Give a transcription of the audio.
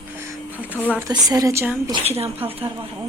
Paltarları da sərəcəm. Bir iki dənə paltar var.